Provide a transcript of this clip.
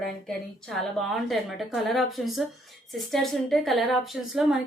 కానీ చాలా బాగుంటాయి అనమాట. Colour options sisters ఉంటే కలర్ ఆప్షన్స్లో మనకి.